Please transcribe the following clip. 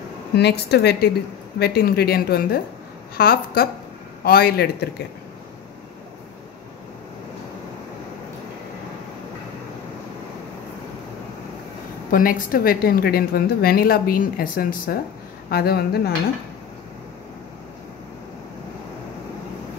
Next வெட் ingredient வந்து half cup oil எடுத்திருக்கேன். இப்போ நெக்ஸ்ட்டு வெட் இன்க்ரீடியன்ட் வந்து vanilla been essence, அதை வந்து நான்